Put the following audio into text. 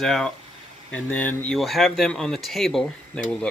Out, and then you will have them on the table. They will look.